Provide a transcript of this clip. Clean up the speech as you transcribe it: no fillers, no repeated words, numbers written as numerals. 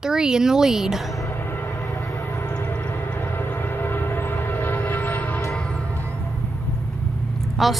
3 in the lead. I'll